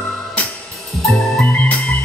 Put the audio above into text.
(no speech)